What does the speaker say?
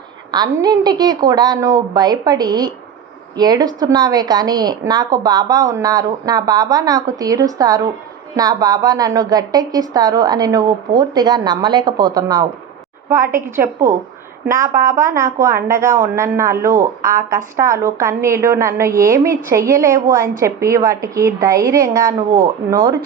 అన్నింటికీ కూడా నువ్వు భయపడి ఏడుస్తున్నావే కానీ నాకు బాబా ఉన్నారు, నా బాబా నాకు తీరుస్తారు, నా బాబా నన్ను గట్టెక్కిస్తారు అని నువ్వు పూర్తిగా నమ్మలేకపోతున్నావు. వాటికి చెప్పు, నా బాబా నాకు అండగా ఉన్నన్నాళ్ళు ఆ కష్టాలు కన్నీళ్ళు నన్ను ఏమీ చెయ్యలేవు అని చెప్పి వాటికి ధైర్యంగా నువ్వు నోరు.